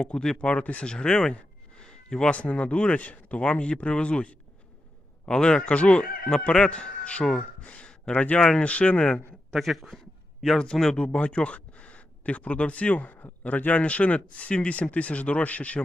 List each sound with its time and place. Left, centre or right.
0.0 s speech: centre
0.5 s speech: left
0.9 s a sound: centre
2.3 s speech: left
7.7 s a sound: left
8.1 s speech: left
9.5 s speech: centre
10.6 s speech: centre; by 15.8 s left